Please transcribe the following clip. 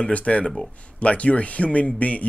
Understandable. Like, you're a human being.